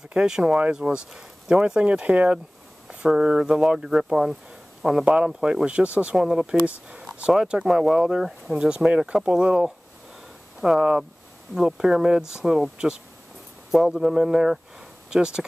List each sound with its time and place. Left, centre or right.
0.1 s speech: centre
2.9 s speech: centre
5.0 s speech: centre
8.6 s speech: centre
12.7 s speech: centre